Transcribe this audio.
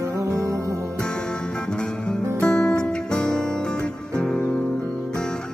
(no speech)